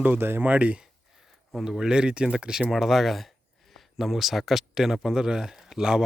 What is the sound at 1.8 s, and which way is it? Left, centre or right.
A man's voice, centre.